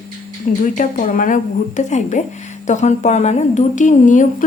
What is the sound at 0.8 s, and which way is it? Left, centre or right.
A woman's voice, left.